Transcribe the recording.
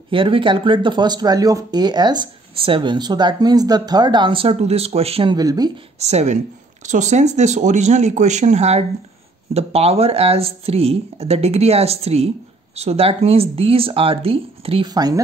Here we calculate the first value of a as 7. So that means the third answer to this question will be 7. So since this original equation had the power as 3, the degree as 3, so that means these are the three final